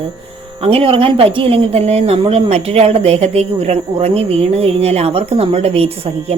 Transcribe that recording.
അങ്ങനെ ഉറങ്ങാൻ പറ്റിയില്ലെങ്കിൽ തന്നെ നമ്മൾ മറ്റൊരാളുടെ ദേഹത്തേക്ക് ഉറങ്ങി വീണ് കഴിഞ്ഞാൽ അവർക്ക് നമ്മളുടെ വെയിറ്റ് സഹിക്കാൻ.